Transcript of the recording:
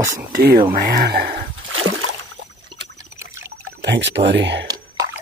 Awesome deal, man. Thanks, buddy.